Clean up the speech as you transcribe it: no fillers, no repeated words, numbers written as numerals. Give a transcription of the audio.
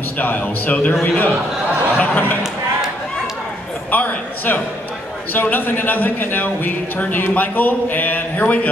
Style. So there we go. All right, so nothing to nothing, and now we turn to you, Michael, and here we go.